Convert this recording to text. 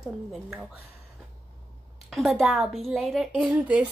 Don't even know. But that'll be later in this.